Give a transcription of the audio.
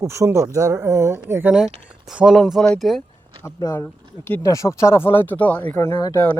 খুব সুন্দর। যার এখানে ফলন ফলাইতে আপনার কীটনাশক ছাড়া ফলাইতো, তো এই কারণে এটা।